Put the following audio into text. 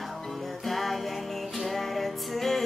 我的改变你觉得自。